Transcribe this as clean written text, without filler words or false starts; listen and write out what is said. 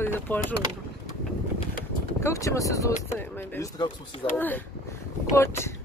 Da požurimo. Kako ćemo se zaustaviti, maybe? Isto kako smo se zaustavili. Koči.